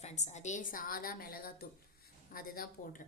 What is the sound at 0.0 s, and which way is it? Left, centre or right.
Speech, left.